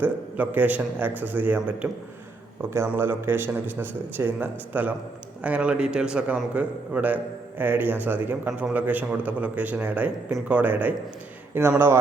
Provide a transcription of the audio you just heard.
Location access ചെയ്യാൻ പറ്റും. Okay, നമ്മളെ ലൊക്കേഷൻ, ബിസിനസ് ചെയ്യുന്ന സ്ഥലം, അങ്ങനെയുള്ള ഡീറ്റെയിൽസൊക്കെ നമുക്ക് ഇവിടെ ആഡ് ചെയ്യാൻ സാധിക്കും. കൺഫേം ലൊക്കേഷൻ കൊടുത്തപ്പോൾ ലൊക്കേഷൻ ആഡായി, പിൻകോഡ് ആഡായി. ഇനി നമ്മുടെ